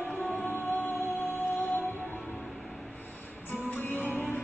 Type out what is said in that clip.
Go? Do we